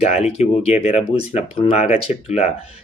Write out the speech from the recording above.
గాలికి ఊగే విరబూసిన పున్నాగ చెట్టులా.